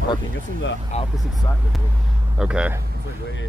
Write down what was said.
Parking. It's on the opposite side of it. Okay. It's like way.